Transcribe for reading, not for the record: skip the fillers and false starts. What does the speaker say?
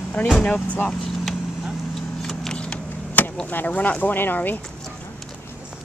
I don't even know if it's locked. Huh? It won't matter. We're not going in, are we?